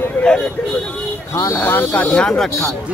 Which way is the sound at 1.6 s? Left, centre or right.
Left.